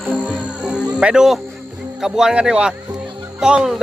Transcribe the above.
ไปดู กระบวนกันดีกว่า ต้อง